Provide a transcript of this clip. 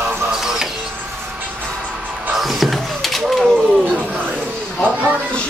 All part of the show.